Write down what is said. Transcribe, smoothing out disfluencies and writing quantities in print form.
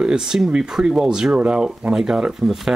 It seemed to be pretty well zeroed out when I got it from the